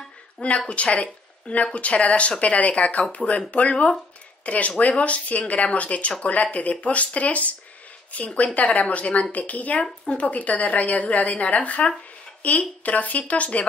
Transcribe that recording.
una cucharada sopera de cacao puro en polvo, 3 huevos, 100 gramos de chocolate de postres, 50 gramos de mantequilla, un poquito de ralladura de naranja y trocitos de